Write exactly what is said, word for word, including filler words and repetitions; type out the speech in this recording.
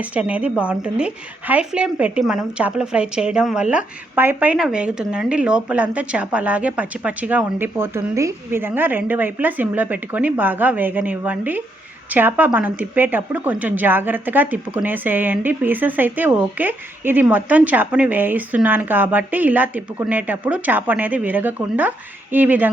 Taste అనేది బాగుంటుంది. High flame పెట్టి మనం చేపల ఫ్రై చేయడం వల్ల పై పైన వేగుతుందండి, లోపలంతా చేప అలాగే పచ్చి పచ్చిగా ఉండిపోతుంది. ఈ విధంగా రెండు వైపులా సిమ్లో పెట్టుకొని బాగా వేగనివ్వండి. చేప మనం తిప్పేటప్పుడు కొంచెం జాగ్రత్తగా తిప్పుకునేసేయండి. పీసెస్ అయితే ఓకే, ఇది మొత్తం చేపని వేయిస్తున్నాను కాబట్టి ఇలా తిప్పుకునేటప్పుడు చేప అనేది విరగకుండా ఈ విధంగా.